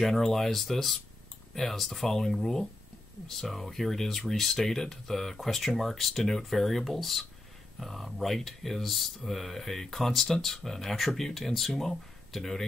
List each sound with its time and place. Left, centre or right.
0.1 s speech: centre